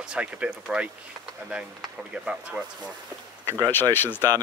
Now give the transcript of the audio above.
Take a bit of a break and then probably get back to work tomorrow. Congratulations, Dan.